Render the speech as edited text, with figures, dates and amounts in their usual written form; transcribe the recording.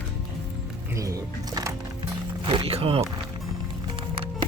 นี่ ปุ๋ยคอก